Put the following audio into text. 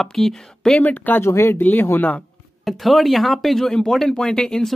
आपकी पेमेंट का जो है डिले होना। थर्ड यहाँ पे जो इंपॉर्टेंट पॉइंट है।